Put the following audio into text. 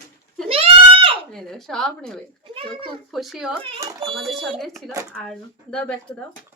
এই দেখো, সব নেবে। তো খুব খুশি ও আমাদের সঙ্গে ছিল। আর দাও ব্যাগটা দাও।